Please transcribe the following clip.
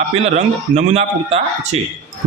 આપેલ રંગ નમૂના પૂરતા છે.